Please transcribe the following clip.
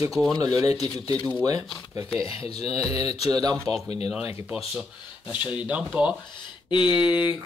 Secondo, li ho letti tutti e due perché ce l'ho da un po', quindi non è che posso lasciarli da un po'. E